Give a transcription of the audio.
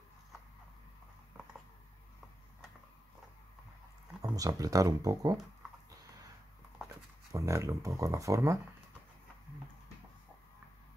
Vamos a apretar un poco, ponerle un poco la forma.